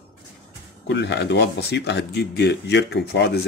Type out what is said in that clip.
كلها أدوات بسيطة. هتجيب جيركن فاضي.